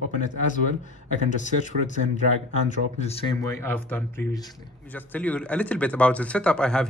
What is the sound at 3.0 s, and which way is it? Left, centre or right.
Speech, centre.